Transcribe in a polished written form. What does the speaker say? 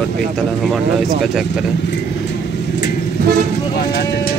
और तला हवाना इसका चेक करें।